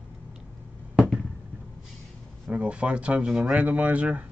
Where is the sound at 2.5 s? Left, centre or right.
Centre.